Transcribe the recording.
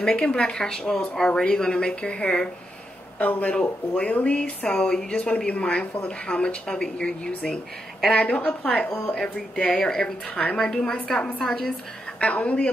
Making black castor oil is already going to make your hair a little oily, so you just want to be mindful of how much of it you're using. And I don't apply oil every day or every time I do my scalp massages. I only